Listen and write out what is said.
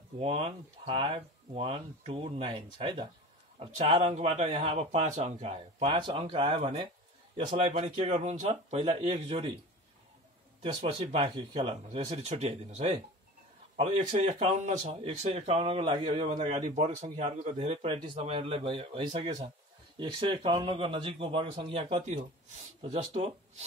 15129 छ है त। अब 4 अङ्कबाट यहाँ अब 5 अङ्क आयो। 5 अङ्क आयो भने यसलाई पनि के गर्नुहुन्छ, पहिला एक जोडी त्यसपछि बाँकी केलाउनुहोस्, यसरी छुट्याइदिनुहोस् है। अब 151 छ। 151को लागि अब योभन्दा अगाडि वर्ग सङ्ख्याहरूको त धेरै प्र्याक्टिस तपाईँहरूलाई भइसकेछ। 151को नजिकको वर्ग सङ्ख्या कति हो त? जस्तो।